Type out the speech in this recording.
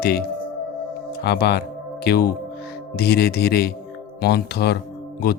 আবার কেউ ধীরে ধীরে মন্থর।